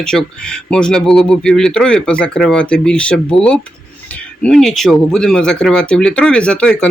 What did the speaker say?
Можна було б у півлітрові позакривати, більше б було б. Ну нічого, будемо закривати в літрові, зато.